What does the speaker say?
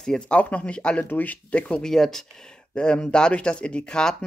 Sie jetzt auch noch nicht alle durchdekoriert. Dadurch, dass ihr die Karten